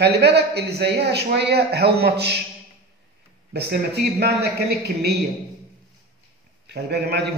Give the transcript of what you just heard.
خلي بالك اللي زيها شوية how much، بس لما تيجي بمعنى كم الكمية. خلي بالك يا جماعة دي.